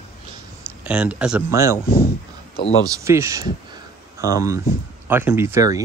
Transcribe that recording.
And as a male that loves fish, I can be very